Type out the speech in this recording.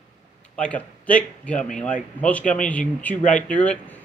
Like a thick gummy. Like most gummies, you can chew right through it.